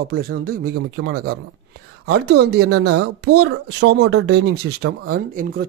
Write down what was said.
Population வந்து மிக முக்கியமான காரணம். அடுத்து வந்து என்னென்னா poor storm water draining system and encroach.